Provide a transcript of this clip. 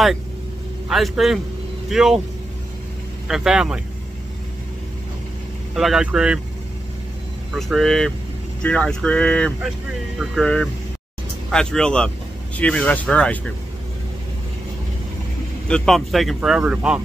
Like ice cream, fuel, and family. I like ice cream. Ice cream. Gina ice cream. Ice cream. Ice cream. That's real love. She gave me the rest of her ice cream. This pump's taking forever to pump.